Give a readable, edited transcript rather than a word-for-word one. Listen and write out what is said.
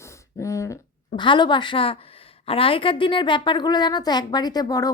ভালোবাসা। আর আগেকার দিনের ব্যাপারগুলো জানো তো, এক বাড়িতে বড়।